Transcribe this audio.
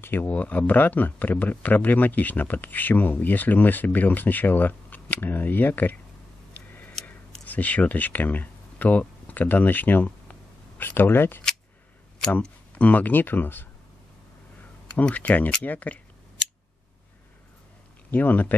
Его обратно проблематично. Почему? Если мы соберем сначала якорь со щеточками, то когда начнем вставлять, там магнит у нас, он втянет якорь, и он опять.